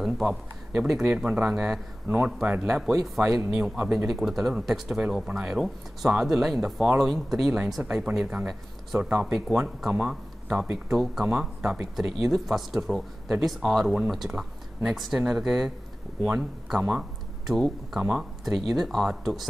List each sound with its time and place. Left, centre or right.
0.0 s speech: centre
2.0 s speech: centre
2.6 s speech: centre